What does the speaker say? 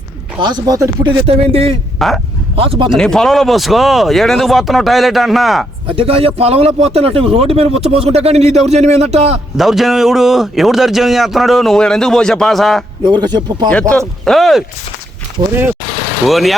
Pass పోతుంటే పుట్టే తెస్తావేంది? ఆ? పాస్ పోతా. నీ పొలంలో పోసుకో, ఏడెందుకు పోతున్నావు టాయిలెట్ అంటున్నా. అదిగా అయ్యా, పొలంలో పోతానంటే రోడ్డు మీద ఉచ్చ పోసుకుంటే కానీ నీ దౌర్జన్యం ఏందట? దౌర్జన్యం ఎవడు దౌర్జన్యం చేస్తున్నాడు? నువ్వు ఏడెందుకు పోసా పాసా? ఎవరికి చెప్పు. ఎత్తు. ఏయ్! ఒరే. ఓ.